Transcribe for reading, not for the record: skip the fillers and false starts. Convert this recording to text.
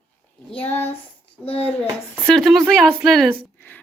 Yaslarız. Sırtımızı yaslarız.